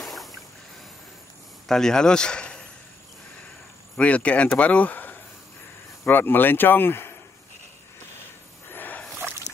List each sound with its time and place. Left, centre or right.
0.0 s boat: centre
1.7 s a man's voice: centre
4.0 s speech: centre
8.6 s a sound: left